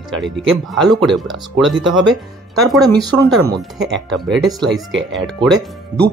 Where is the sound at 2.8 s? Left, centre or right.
Centre.